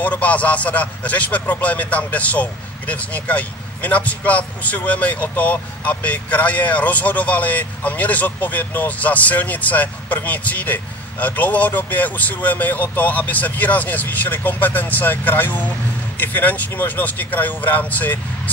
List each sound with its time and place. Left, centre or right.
0.0 s a man's voice: centre